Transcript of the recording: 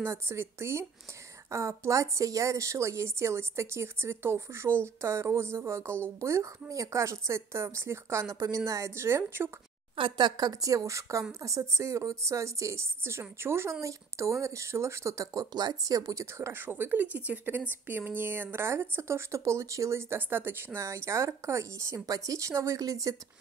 На цветы. Платье я решила ей сделать таких цветов желто-розово-голубых. Мне кажется, это слегка напоминает жемчуг. А так как девушка ассоциируется здесь с жемчужиной, то решила, что такое платье будет хорошо выглядеть. И, в принципе, мне нравится то, что получилось. Достаточно ярко и симпатично выглядит.